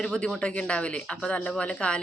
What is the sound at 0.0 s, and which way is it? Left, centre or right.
Speech, centre.